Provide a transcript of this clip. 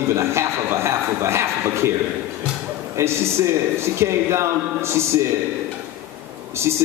Even a half of a half of a half of a carat. And she said, she came down, she said,